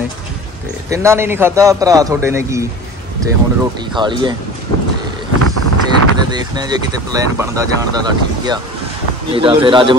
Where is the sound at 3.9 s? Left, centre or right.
Centre.